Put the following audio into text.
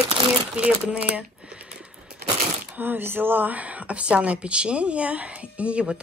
Такие хлебные. Взяла овсяное печенье и вот.